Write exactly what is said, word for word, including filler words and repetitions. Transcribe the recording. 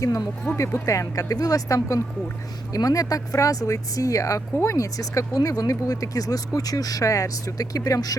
Кінному клубі Бутенка, дивилась там конкур. І мене так вразили ці коні, ці скакуни, вони були такі з лискучою шерстю, такі прям.